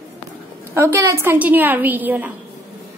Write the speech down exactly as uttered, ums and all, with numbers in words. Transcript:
Okay, let's continue our video now.